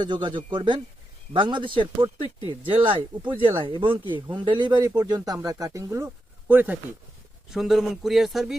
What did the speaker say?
যোগাযোগ করবেন। বাংলাদেশের প্রত্যেকটি জেলায়, উপজেলায় এবং কি হোম ডেলিভারি পর্যন্ত আমরা কাটিংগুলো করে থাকি। Sundarban courier service.